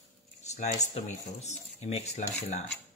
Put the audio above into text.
Sliced tomatoes. I-mix lang sila.